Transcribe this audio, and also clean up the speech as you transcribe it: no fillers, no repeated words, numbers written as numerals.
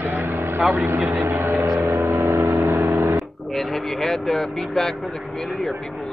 However you can get it into your kids. And have you had feedback from the community? Are people